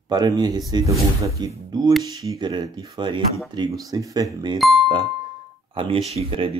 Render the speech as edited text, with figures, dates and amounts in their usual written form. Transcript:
Para a minha receita, eu vou usar aqui 2 xícaras de farinha de trigo sem fermento, tá? A minha xícara é de